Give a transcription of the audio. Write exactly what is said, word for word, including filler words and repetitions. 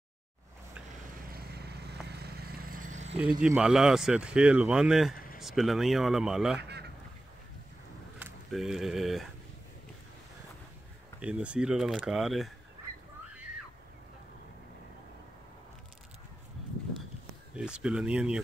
ये जी माला सैदखेल वन है, स्पिलनिया वाला माला। ते ये नसीर वाला घर है। ये स्पिलनिया।